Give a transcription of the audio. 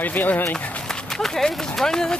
How are you feeling, honey? Okay, just running in the